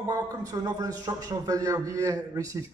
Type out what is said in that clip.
Welcome to another instructional video here at Reaseheath